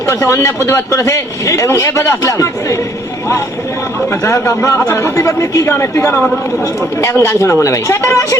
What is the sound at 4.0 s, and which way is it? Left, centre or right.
A man's voice, left.